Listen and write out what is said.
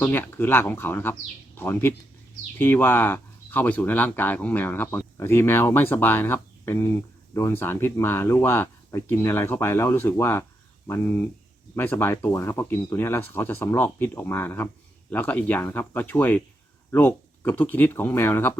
ต้นเนี้ยคือรากของเขานะครับ ถอนพิษ ที่ว่าเข้าไปสู่ในร่างกายของแมวนะครับบางทีแมวไม่สบายนะครับ เป็นโดนสารพิษมาหรือว่าไปกินอะไรเข้าไปแล้วรู้สึกว่ามันไม่สบายตัวนะครับพอกินตัวนี้แล้วเขาจะสำรอกพิษออกมานะครับ แล้วก็อีกอย่างนะครับก็ช่วย โรคเกือบทุกชนิดของแมวนะครับ